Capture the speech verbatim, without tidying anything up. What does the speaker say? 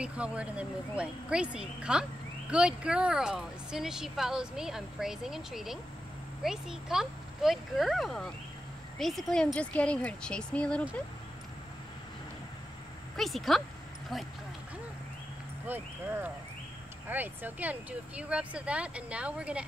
Recall word and then move away. Gracie, come. Good girl. As soon as she follows me, I'm praising and treating. Gracie, come. Good girl. Basically, I'm just getting her to chase me a little bit. Gracie, come. Good girl. Come on. Good girl. All right, so again, do a few reps of that, and now we're gonna